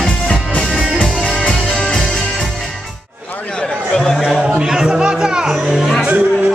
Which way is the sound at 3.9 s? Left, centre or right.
Centre.